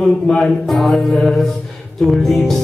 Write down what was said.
Und mein Alles, du liebst.